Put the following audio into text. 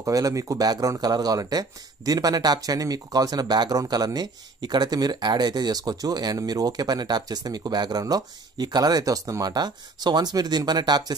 ఒకవేళ మీకు background colour కావాలంటే దీనిపైన ట్యాప్ చేయండి. మీకు కావాల్సిన బ్యాక్గ్రౌండ్ కలర్ని ఇక్కడైతే మీరు యాడ్ అయితే చేసుకోవచ్చు. అండ్ మీరు ఓకే పైన ట్యాప్ చేస్తే మీకు బ్యాక్గ్రౌండ్లో ఈ కలర్ అయితే వస్తుందన్నమాట. సో వన్స్ మీరు దీనిపైన ట్యాప్ చేస్తే